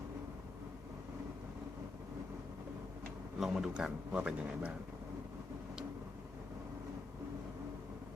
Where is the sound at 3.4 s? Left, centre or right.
Centre.